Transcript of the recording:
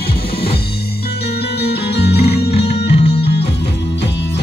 (no speech)